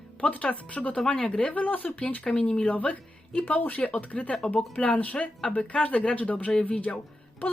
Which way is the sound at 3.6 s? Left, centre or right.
Left.